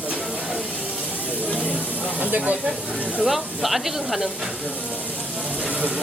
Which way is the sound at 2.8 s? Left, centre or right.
Left.